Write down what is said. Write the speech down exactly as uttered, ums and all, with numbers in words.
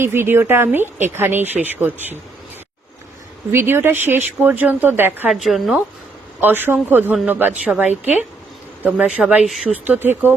এই ভিডিওটা আমি এখানেই শেষ করছি। ভিডিওটা শেষ পর্যন্ত দেখার জন্য অসংখ্য ধন্যবাদ সবাইকে। তোমরা সবাই সুস্থ থেকো।